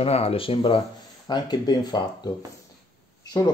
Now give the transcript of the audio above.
Sembra anche ben fatto. Solo